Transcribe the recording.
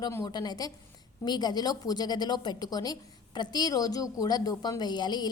మూటనైతే మీ గదిలో పూజ గదిలో పెట్టుకొని ప్రతిరోజు కూడా ధూపం వేయాలి.